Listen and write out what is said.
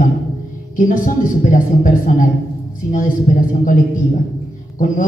Que no son de superación personal, sino de superación colectiva, con nuevos